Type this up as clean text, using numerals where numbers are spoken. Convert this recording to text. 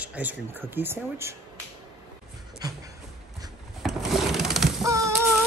Ice cream cookie sandwich.